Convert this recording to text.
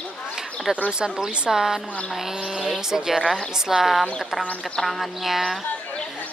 Ada tulisan-tulisan mengenai sejarah Islam, keterangan-keterangannya.